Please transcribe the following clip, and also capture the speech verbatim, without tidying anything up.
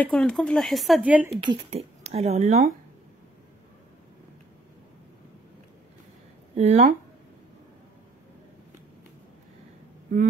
يكون عندكم في الحصة ديال dictée. Alors long long.